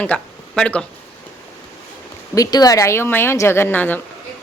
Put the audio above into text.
ఇంకా పడుకో. బిట్టుగాడు అయోమయం జగన్నాథం.